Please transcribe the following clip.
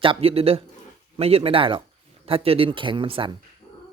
จับยึดเด้อ ไม่ยึดไม่ได้หรอก ถ้าเจอดินแข็งมันสั่น